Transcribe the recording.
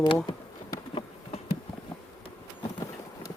Mo.